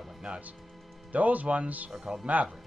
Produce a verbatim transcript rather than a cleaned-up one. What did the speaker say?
Went nuts. Those ones are called Maverick.